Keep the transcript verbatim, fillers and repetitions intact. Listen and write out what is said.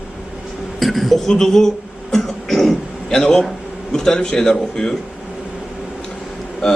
Oxuduğu, yəni o müxtəlif şeylər oxuyur.